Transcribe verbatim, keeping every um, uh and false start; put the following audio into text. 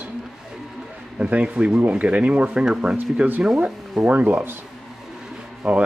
And thankfully we won't get any more fingerprints because you know what? We're wearing gloves. Oh,